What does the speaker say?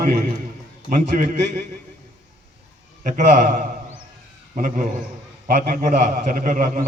మంచి వ్యక్తి, ఎక్కడ మనకు పార్టీకి కూడా చెడ్డ పేరు రాకుండా.